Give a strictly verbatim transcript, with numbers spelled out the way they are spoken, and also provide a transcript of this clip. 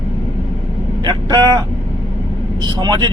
একটা সমাজে।